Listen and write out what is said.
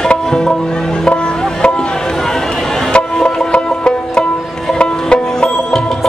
(no speech)